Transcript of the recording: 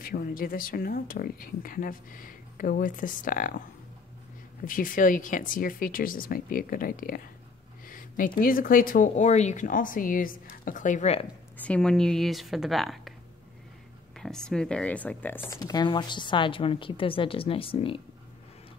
If you want to do this or not, or you can kind of go with the style. If you feel you can't see your features, this might be a good idea. Now you can use a clay tool, or you can also use a clay rib, same one you use for the back. Kind of smooth areas like this. Again, watch the sides. You want to keep those edges nice and neat.